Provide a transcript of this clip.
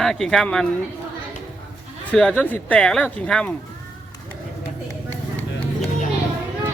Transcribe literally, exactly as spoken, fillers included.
กิ่งคำอัน เสือจนสิแตกแล้วกิ่งคำ